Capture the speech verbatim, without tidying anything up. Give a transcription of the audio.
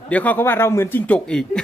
เดี๋ยวเขาก็ว่าเราเหมือนจิ้งจกอีก